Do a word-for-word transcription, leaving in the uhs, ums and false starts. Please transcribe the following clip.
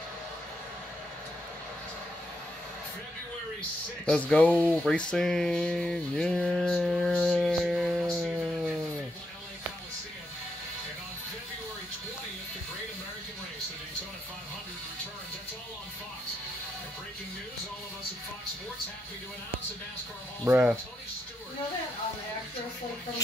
February sixth. Let's go racing, yeah. And on February twentieth, the Great American Race, the Daytona five hundred returns. That's all on Fox. And breaking news, all of us at Fox Sports happy to announce that NASCAR Hall of Bruh. Famer Tony Stewart. You know that um actress like from